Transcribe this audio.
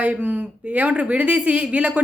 ఏమంటారు విడదీసి వీళ్ళ.